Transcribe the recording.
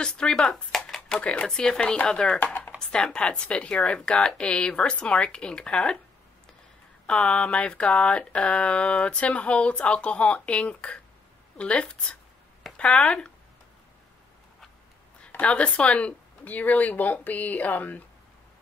Just $3. Okay, let's see if any other stamp pads fit here. I've got a Versamark ink pad. I've got a Tim Holtz alcohol ink lift pad. Now this one, you really won't be